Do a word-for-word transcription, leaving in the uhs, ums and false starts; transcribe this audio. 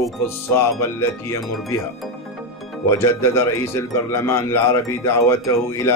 الصعبة التي يمر بها. وجدد رئيس البرلمان العربي دعوته إلى.